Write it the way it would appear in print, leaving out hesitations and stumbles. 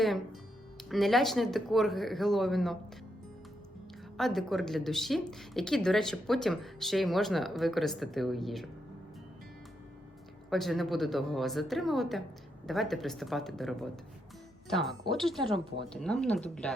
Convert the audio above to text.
Не лячний декор Геловіну, а декор для душі, який, до речі, потім ще й можна використати у їжу. Отже, не буду довго вас затримувати. Давайте приступати до роботи. Так, отже, для роботи нам знадобляться.